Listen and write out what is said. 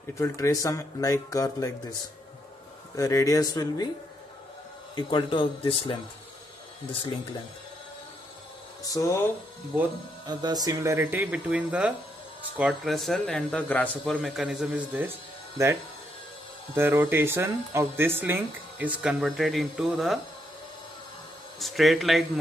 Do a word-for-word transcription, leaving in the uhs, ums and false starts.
It will trace some like curve like this. The radius will be equal to this length, this link length. So both uh, the similarity between the Scott Russell and the grasshopper mechanism is this, that the rotation of this link is converted into the straight line.